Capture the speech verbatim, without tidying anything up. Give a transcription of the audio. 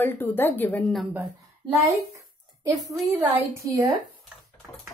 To the given number. Like if we write here